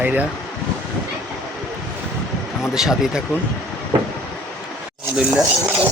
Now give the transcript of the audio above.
ভাইরা আমাদের সাথেই থাকুন। আলহামদুলিল্লাহ।